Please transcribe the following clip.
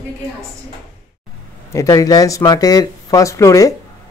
এটা রিলায়েন্স মার্টের ফার্স্ট ফ্লোরে।